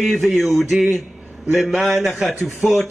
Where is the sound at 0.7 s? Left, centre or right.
Centre.